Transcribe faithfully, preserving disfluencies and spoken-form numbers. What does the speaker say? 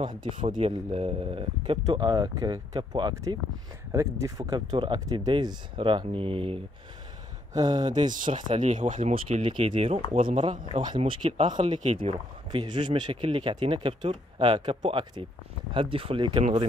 واحد ال défaut ديال capot آه capot actif. هذاك ال défaut capteur actif دايز راني آه دايز شرحت عليه واحد المشكل اللي كيديرو، وهاد المرة واحد المشكل آخر اللي كيديرو فيه جوج مشاكل اللي كيعطينا capteur آه capot actif. هاد ال défaut اللي كان غادي.